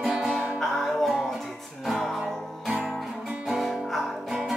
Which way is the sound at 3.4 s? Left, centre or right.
Centre.